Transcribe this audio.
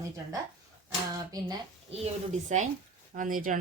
വന്നിട്ടുണ്ട്. പിന്നെ ഈ ഒരു ഡിസൈൻ വന്നിട്ടുണ്ട്.